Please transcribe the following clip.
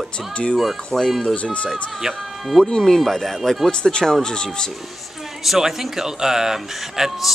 To do or claim those insights. Yep. What do you mean by that? Like, what's the challenges you've seen? So I think at